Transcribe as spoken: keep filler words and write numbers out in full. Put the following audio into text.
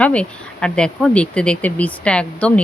হবে। আর দেখো, দেখতে দেখতে ব্রিজটা একদম।